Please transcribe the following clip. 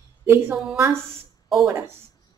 Le hizo más obras.